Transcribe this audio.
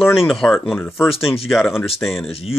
Learning the heart, one of the first things you got to understand is you